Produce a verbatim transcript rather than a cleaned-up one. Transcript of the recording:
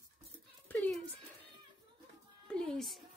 Please. Please.